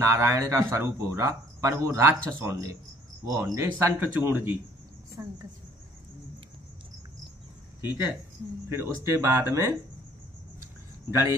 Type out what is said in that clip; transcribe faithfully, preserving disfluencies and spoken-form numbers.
नारायण का स्वरूप हो रहा, पर वो राक्षस होंगे, वो होंगे शंखचूड़ जी। ठीक है। फिर उसके बाद में गणेश।